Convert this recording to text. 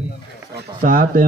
7।